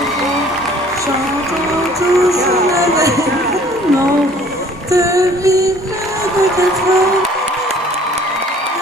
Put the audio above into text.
Chantons tous allègrement depuis plus de 4 ans.